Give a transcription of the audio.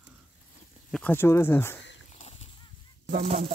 Кача бересиң.